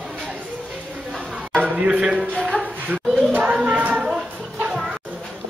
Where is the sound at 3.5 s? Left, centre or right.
Right.